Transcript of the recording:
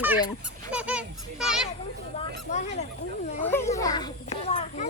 เอง ว่าให้แบบ